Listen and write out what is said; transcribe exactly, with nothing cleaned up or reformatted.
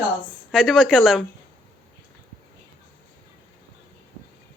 Hadi bakalım.